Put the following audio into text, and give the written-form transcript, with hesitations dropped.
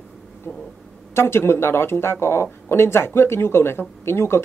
Trong chừng mực nào đó chúng ta có nên giải quyết cái nhu cầu này không? Cái nhu cầu.